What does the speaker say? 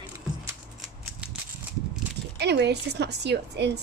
Okay, anyways, let's not see what's inside.